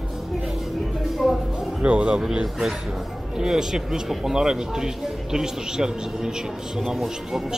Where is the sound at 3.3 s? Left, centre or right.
Centre.